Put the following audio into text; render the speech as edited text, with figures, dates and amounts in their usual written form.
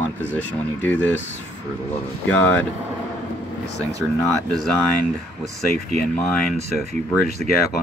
On position when you do this, for the love of God. These things are not designed with safety in mind, so if you bridge the gap on